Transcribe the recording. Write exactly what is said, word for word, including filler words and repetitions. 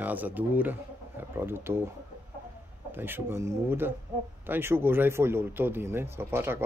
Asa dura, reprodutor tá enxugando muda. Tá enxugou já e folhou todinho, né? Só falta agora.